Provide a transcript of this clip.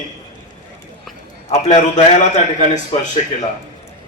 आपल्या हृदयाला त्या ठिकाणी स्पर्श केला.